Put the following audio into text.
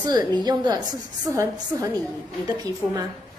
是你用的是适合你的皮肤吗？